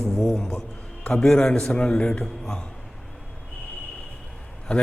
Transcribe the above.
Womb. Kabir and.